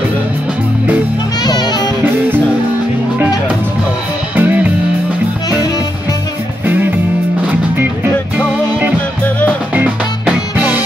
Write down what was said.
Call me anytime you got to call. You can call me, baby.